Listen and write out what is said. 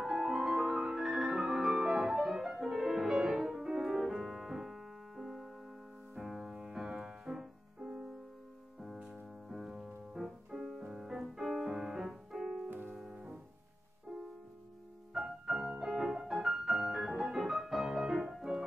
(no speech)